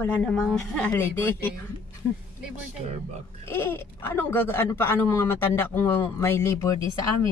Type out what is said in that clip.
Wala namang holiday. Labor Day. Starbucks. Eh, ano pa, anong mga matanda kung may Labor Day sa amin?